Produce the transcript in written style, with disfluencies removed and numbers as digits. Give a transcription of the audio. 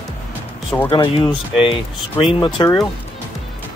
So we're going to use a screen material.